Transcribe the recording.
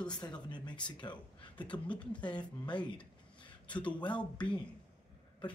The state of New Mexico, the commitment they have made to the well-being, but